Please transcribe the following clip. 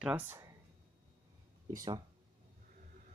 Раз. И все.